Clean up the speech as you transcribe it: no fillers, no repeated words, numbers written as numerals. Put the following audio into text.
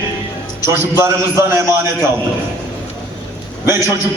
Çocuklarımızdan emanet aldık. Ve çocuk.